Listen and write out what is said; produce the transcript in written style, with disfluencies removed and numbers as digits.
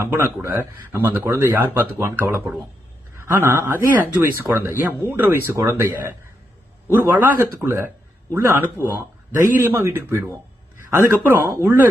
நம்பினா கூட நம்ம அந்த குழந்தைய யார் பாத்துக்குவான்னு கவலைப்படுவோம். ஆனா அதே 5 வயசு குழந்தை, ஏன் 3.5 வயசு குழந்தைய ஒரு வளாகத்துக்குள்ள உள்ள அனுப்புவோம், தைரியமா வீட்டுக்கு போயிடுவோம். அதுக்கப்புறம் உள்ள